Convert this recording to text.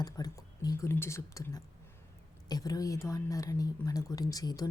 బాధపడకు, నీ గురించి చెప్తున్నా. ఎవరో ఏదో అన్నారని మన గురించి ఏదో.